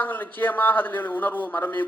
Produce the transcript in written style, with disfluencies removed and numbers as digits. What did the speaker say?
நிச்சயமாக அதில் உணர்வோம். மறுமை.